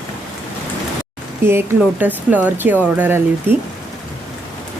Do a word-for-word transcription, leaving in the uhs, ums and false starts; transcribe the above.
ही एक lotus फ्लॉवरची order आली होती.